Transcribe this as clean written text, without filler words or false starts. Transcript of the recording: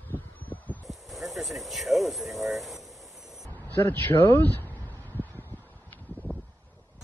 I wonder if there's any chos anywhere. Is that a chos?